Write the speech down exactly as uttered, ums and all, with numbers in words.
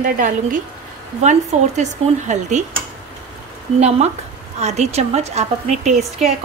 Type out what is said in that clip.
अंदर डालूंगी one fourth spoon हल्दी, नमक आधी चम्मच, आप अपने टेस्ट के।